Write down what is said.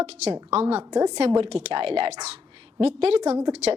için anlattığı sembolik hikayelerdir. Mitleri tanıdıkça